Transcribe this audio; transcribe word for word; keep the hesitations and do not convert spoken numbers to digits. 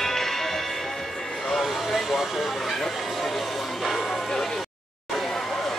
You can always just walk over and look and see which ones.